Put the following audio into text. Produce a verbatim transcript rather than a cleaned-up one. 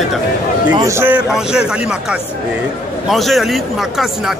Enjeu, enjeu ezali makasi, enjeu ezali makasi na.